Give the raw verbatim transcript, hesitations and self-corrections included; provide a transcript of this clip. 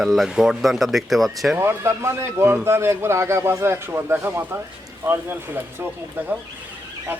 আল্লাহ, গর্দানটা দেখতে পাচ্ছেন। গর্দান মানে গর্দান একবার আগা পাশা একশো বার দেখা, মাথা অরিজিনাল ফিলাম, চোখ মুখ দেখাও।